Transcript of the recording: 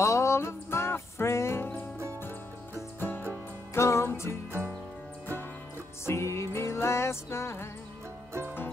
All of my friends come to see me last night.